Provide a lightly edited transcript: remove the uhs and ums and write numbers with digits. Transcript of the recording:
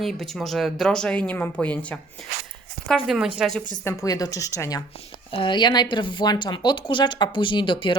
Być może drożej, nie mam pojęcia. W każdym bądź razie przystępuję do czyszczenia. Ja najpierw włączam odkurzacz, a później dopiero